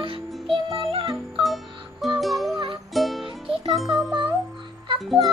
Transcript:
Di mana engkau? Lawanlah aku. Jika kau mau, aku.